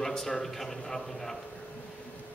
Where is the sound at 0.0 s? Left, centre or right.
Centre.